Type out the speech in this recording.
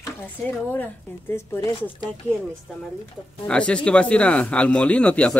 Hacer hora. Entonces por eso está aquí el nixtamalito. Así es que vas a ir al molino, tía.